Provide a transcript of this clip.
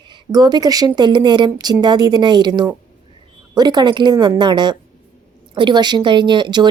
ഗോപികൃഷ്ണൻ തെല്ലുനേരം ചിന്താതീതനായിരുന്നു. ഒരു കണക്കിന് നന്നാണ്. ഒരു വർഷം കഴിഞ്ഞ് ജോലി.